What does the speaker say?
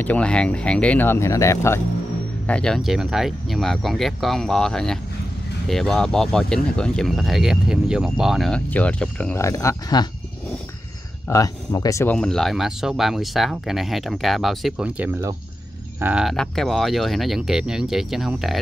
Nói chung là hàng hàng đế nôm thì nó đẹp thôi. Đấy cho anh chị mình thấy, nhưng mà con ghép có con bo thôi nha. Thì bo chính thì của anh chị mình có thể ghép thêm vô một bo nữa, chừa chục rừng lại đó ha. Rồi, một cây sư bông Bình Lợi mã số 36, cây này 200k bao ship của anh chị mình luôn. Đắp cái bo vô thì nó vẫn kịp nha anh chị, chứ nó không trễ.